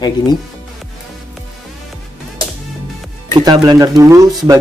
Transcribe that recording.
Kayak gini. Kita blender dulu.